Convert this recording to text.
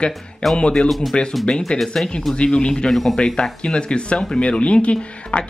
É um modelo com preço bem interessante, inclusive o link de onde eu comprei tá aqui na descrição, primeiro link. Aqui.